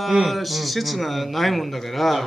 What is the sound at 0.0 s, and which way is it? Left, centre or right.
Speech, centre.